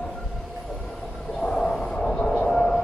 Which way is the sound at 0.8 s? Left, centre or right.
Centre.